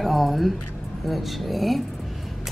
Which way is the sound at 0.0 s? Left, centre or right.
Centre.